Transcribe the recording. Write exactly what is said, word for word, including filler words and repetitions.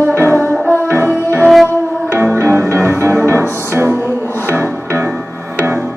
Yeah, feel safe.